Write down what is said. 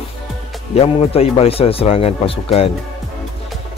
yang mengetuai barisan serangan pasukan.